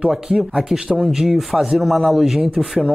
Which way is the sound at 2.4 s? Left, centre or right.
Centre.